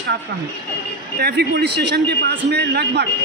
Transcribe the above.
Staff का हूँ। Traffic police station के पास में लगभग।